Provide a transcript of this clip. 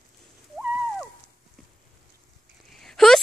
Who's